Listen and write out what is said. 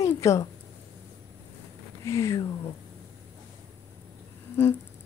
So.